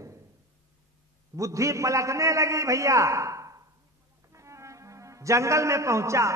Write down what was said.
बुद्धि पलटने लगी भैया। जंगल में पहुंचा।